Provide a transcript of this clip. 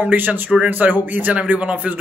Foundation students, I hope each and every one of you is